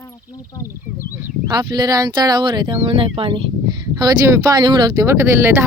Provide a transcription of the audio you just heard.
आपले रान चढावर आहे, त्यामुळे नाही पाणी. अगं जी मी पाणी हुडकते बरं का, ते लय.